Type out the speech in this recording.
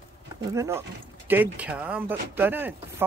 They're not dead calm, but they don't